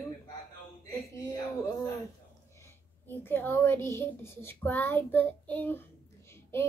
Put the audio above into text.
If you can already hit the subscribe button.